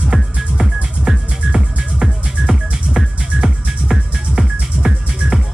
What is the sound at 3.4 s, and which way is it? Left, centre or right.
Music, centre.